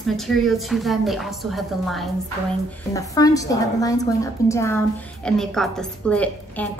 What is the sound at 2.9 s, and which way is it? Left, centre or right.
A woman's voice, centre.